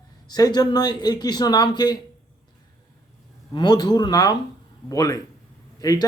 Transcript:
সেই জন্য এই কৃষ্ণ নামকে মধুর নাম বলে। এইটা।